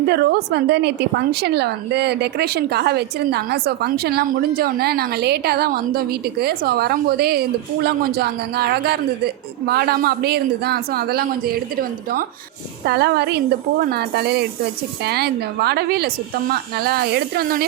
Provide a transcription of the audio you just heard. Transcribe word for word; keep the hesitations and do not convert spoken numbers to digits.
இந்த ரோஸ் வந்து நேற்று ஃபங்க்ஷனில் வந்து டெக்கரேஷனுக்காக வச்சுருந்தாங்க. ஸோ ஃபங்க்ஷன்லாம் முடிஞ்சோடனே நாங்கள் லேட்டாக தான் வந்தோம் வீட்டுக்கு. ஸோ வரும்போதே இந்த பூலாம் கொஞ்சம் அங்கங்கே அழகாக இருந்தது, வாடாமல் அப்படியே இருந்ததுதான். ஸோ அதெல்லாம் கொஞ்சம் எடுத்துகிட்டு வந்துட்டோம். தலைவாரி இந்த பூவை நான் தலையில் எடுத்து வச்சுக்கிட்டேன். இந்த வாடவே இல்லை சுத்தமாக. நல்லா எடுத்துகிட்டு வந்தோடனே.